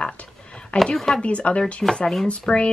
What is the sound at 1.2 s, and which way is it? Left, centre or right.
Speech, left.